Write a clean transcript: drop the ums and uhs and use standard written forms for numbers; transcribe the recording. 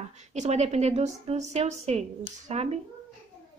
Isso vai depender dos seus seios, sabe?